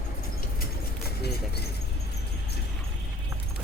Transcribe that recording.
এই দেখেন।